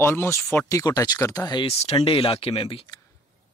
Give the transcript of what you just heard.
Almost 40 को touch करता है इस ठंडे इलाके में भी।